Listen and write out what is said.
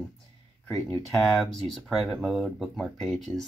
Create new tabs, use a private mode, bookmark pages.